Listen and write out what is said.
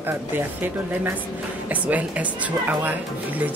their fellow learners as well as to our village.